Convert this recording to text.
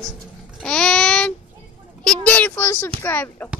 And he did it for the subscribers.